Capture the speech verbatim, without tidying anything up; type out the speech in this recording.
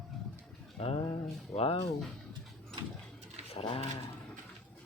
Ah, wow. Sarap.